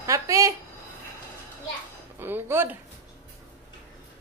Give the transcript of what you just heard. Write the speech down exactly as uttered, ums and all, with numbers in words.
Happy? Yeah. Mm, good.